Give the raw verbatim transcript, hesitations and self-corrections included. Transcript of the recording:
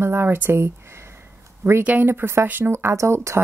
Regain a professional adult tone.